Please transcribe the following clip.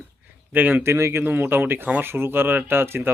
দেখেন তিনি কিন্তু মোটামুটি খামার শুরু করার একটা চিন্তা।